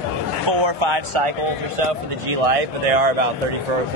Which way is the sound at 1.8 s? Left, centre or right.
Right.